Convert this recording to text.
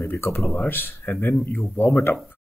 maybe a couple of hours, and then you warm it up.